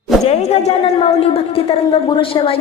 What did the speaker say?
जय Gajanan माऊली भक्ती तरंग गुरुसेवा.